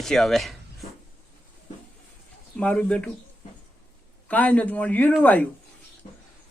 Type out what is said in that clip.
છે હવે. મારું બેટું કાંઈ નતું, પણ જીરું આવ્યું.